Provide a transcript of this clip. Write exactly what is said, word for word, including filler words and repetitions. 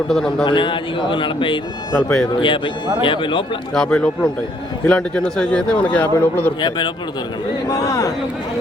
ఉంటుంది అందాజ? అది ఒక నలభై ఐదు. నలభై ఐదు. యాభై, యాభై లోపల. యాభై లోపల ఉంటాయి. ఇలాంటి చిన్న సైజు అయితే మనకి యాభై లోపల దొరుకుతాయి. యాభై లోపల దొరకండి.